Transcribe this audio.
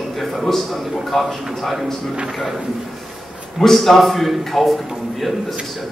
Und der Verlust an demokratischen Beteiligungsmöglichkeiten muss dafür in Kauf genommen werden. Das ist ja